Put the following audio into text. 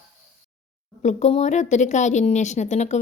അപ്പോഴേക്കും ഓരോരുത്തർ കാര്യാന്വേഷണത്തിനൊക്കെ.